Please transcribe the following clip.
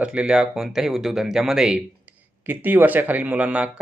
असलेल्या कोणत्याही उद्योगधंद्यामध्ये किती वर्षाखालील मुलांना?